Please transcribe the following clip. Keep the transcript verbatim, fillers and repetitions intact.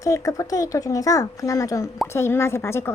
스테이크 포테이토 중에서 그나마 좀 제 입맛에 맞을 것.